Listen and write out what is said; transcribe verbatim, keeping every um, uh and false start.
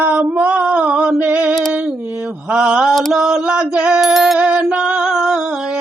মনে ভালো লাগে না।